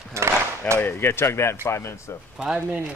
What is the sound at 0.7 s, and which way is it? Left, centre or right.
Speech, left.